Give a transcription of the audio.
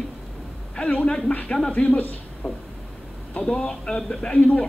هل هناك محكمة في مصر؟ قضاء بأي نوع؟